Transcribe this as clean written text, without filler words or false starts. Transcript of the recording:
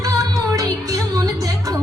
মুড়ি কেমন দেখো।